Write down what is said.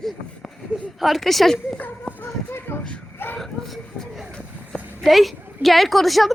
Arkadaşlar. Ne? Gel konuşalım.